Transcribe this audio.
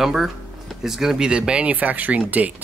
Number is going to be the manufacturing date.